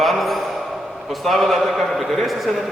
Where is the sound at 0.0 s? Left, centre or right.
Centre.